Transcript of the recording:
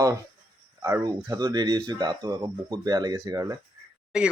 আৰু উঠাটো দেৰি হৈছে, গাটো আকৌ বহুত বেয়া লাগিছে কাৰণে।